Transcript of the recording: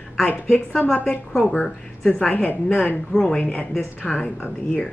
I picked some up at Kroger since I had none growing at this time of the year.